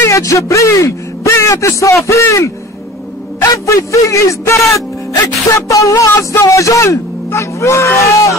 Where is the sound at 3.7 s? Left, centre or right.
Left.